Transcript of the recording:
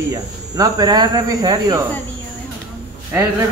No, pero es el refrigerio. Quesadilla de jamón. El